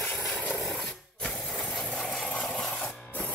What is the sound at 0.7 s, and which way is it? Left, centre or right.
Sewing machine, centre.